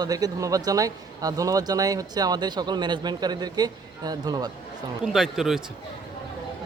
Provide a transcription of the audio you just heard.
তাদেরকে ধন্যবাদ জানাই। আর ধন্যবাদ জানাই হচ্ছে আমাদের সকল ম্যানেজমেন্টকারীদেরকে। ধন্যবাদ। কোন দায়িত্বে রয়েছে?